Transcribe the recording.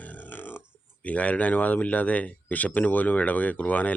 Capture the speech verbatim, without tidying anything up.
വികാരിയുടെ അനുവാദമില്ലാതെ ബിഷപ്പിന് പോലും ഇടവക കുർബാന.